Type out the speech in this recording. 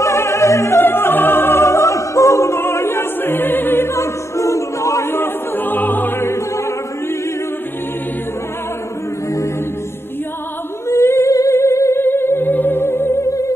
Und neues Leben und neue Freude will wieder blühen. Ja,